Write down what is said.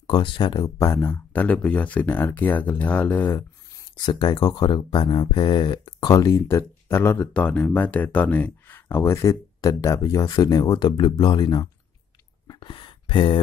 ก็ชาติปานะตะเลปยอสุเนอาร์เกียกแล้วเลสกายก็คอรปานะเพคอลินตลอดตอนเนี่ยบ้าแต่ตอนเนี่ยเอาไว้สิตดาบยอสุเนโอตบลบลอลีเนาะ เพ